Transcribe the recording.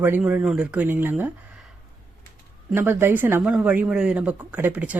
வழிமுறைன்னு ஒன்று இருக்கும் இல்லைங்களாங்க. நம்ம தயவுசெய்து நம்ம வழிமுறையை நம்ம கடைப்பிடிச்சா.